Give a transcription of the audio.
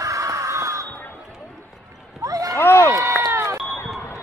Oh!